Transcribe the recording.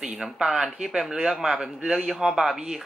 สีน้ำตาลที่เป็นเลือกมาเป็นเลือกยี่ห้อบาร์บี้